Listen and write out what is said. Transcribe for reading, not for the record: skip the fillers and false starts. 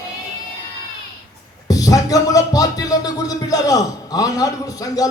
సంఘములో పార్టీలు ఉండకూడదు బిడ్డారా. ఆనాడు కూడా సంఘాలు.